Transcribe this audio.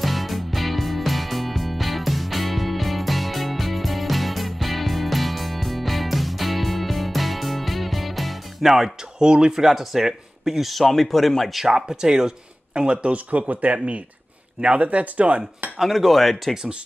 Now, I totally forgot to say it, but you saw me put in my chopped potatoes and let those cook with that meat. Now that that's done, I'm going to go ahead and take some